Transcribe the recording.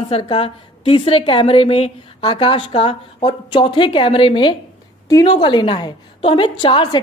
Sir का, तीसरे कैमरे में आकाश का और चौथे कैमरे में तीनों का लेना है। तो हमें 4 सेट।